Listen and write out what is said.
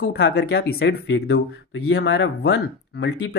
उठा करके आप इस साइड फेंक दो, तो ये हमारा 1 मल्टीप्लाई।